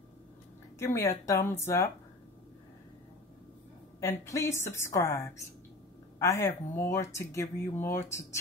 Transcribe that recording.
Give me a thumbs up and please subscribe. I have more to give you, more to